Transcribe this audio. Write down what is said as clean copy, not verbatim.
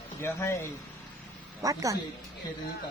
เดี๋ยวให้ วัดก่อน เคลียร์ตัวนี้ก่อน